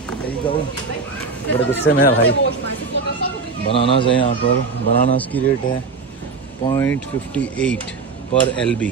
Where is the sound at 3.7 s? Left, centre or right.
Centre.